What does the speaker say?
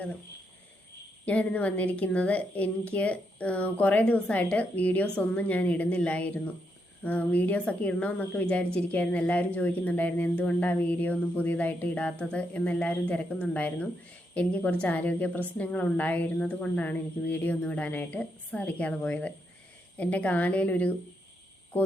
ഞാനിന്ന് വന്നിരിക്കുന്നത് എനിക്ക് കുറേ ദിവസമായിട്ട് വീഡിയോസ് ഒന്നും ഞാൻ ഇടുന്നില്ലായിരുന്നു. വീഡിയോസൊക്കെ ഇടണമെന്നൊക്കെ വിചാരിച്ചിരിക്കുകയായിരുന്നു. എല്ലാവരും ചോദിക്കുന്നുണ്ടായിരുന്നു എന്തുകൊണ്ടാണ് വീഡിയോ ഒന്നും പുതിയതായിട്ട് ഇടാത്തത് എന്നെല്ലാവരും തിരക്കുന്നുണ്ടായിരുന്നു. എനിക്ക് കുറച്ച് ആരോഗ്യ പ്രശ്നങ്ങളുണ്ടായിരുന്നത് കൊണ്ടാണ് എനിക്ക് വീഡിയോ ഒന്നും ഇടാനായിട്ട് സാധിക്കാതെ പോയത്. എന്റെ കാലയിലൊരു